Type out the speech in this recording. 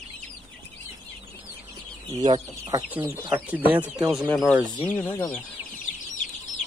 E aqui dentro tem uns menorzinhos, né, galera?